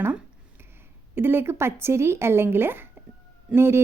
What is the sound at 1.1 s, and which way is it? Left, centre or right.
A woman's voice, right.